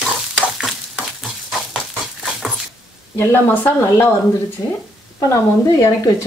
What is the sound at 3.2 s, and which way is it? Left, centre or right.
Speech, left.